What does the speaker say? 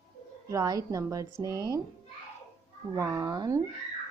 Write numbers name. 1.